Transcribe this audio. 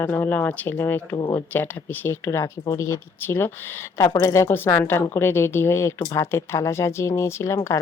হলো। আমার ছেলেও একটু ওর জ্যাঠা পিসি একটু রাখি পরিয়ে দিচ্ছিল। তারপরে দেখো স্নান টান করে রেডি হয়ে একটু ভাতের থালা সাজিয়ে নিয়েছিলাম, কারণ।